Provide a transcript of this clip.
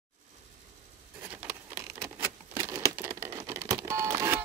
(no speech)